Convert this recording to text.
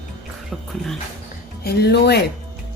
그렇구나. 엘로엣.